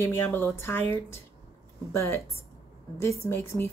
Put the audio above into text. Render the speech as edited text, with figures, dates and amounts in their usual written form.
Me, I'm a little tired, but this makes me